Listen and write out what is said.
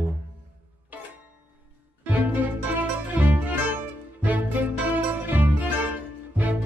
(no speech)